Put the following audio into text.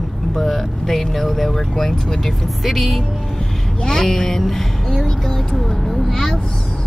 But they know that we're going to a different city. Yep. And we go to a new house.